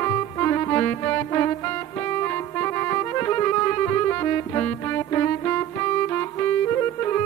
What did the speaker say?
(no speech)